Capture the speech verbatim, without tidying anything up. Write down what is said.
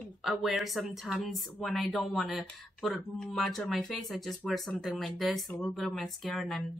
I wear sometimes when I don't want to put much on my face. I just wear something like this, a little bit of mascara, and I'm